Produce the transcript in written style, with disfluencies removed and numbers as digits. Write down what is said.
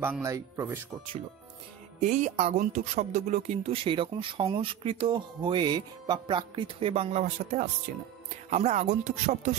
বাংলায় প্রবেশ করছিল। এই আগন্তুক শব্দগুলো কিন্তু সেই রকম সংস্কৃত হয়ে বা প্রাকৃত হয়ে বাংলা ভাষাতে আসছে না। আমরা আগন্তুক শব্দ